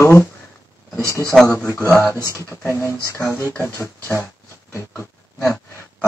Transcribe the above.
Rizky selalu berdoa, Rizky kepengen sekali ke Jogja seperti itu. Nah,